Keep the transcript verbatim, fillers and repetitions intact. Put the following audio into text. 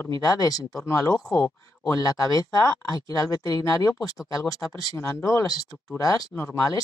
Deformidades en torno al ojo o en la cabeza, hay que ir al veterinario, puesto que algo está presionando las estructuras normales.